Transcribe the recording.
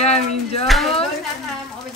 هم اینجا.